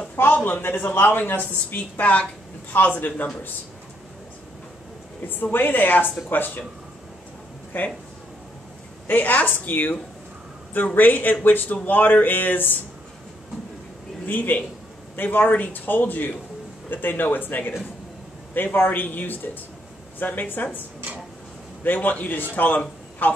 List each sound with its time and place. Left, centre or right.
0.5 s speech: left
5.3 s speech: left
7.7 s speech: left
9.0 s speech: left
11.0 s speech: left
14.2 s speech: left
21.8 s speech: left